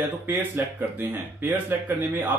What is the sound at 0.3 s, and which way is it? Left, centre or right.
Speech, right.